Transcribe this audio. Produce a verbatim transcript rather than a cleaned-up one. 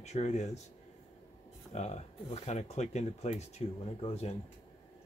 Sure it is. Uh, it'll kind of click into place too when it goes in.